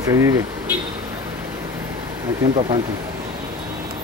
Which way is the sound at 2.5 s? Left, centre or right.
Right.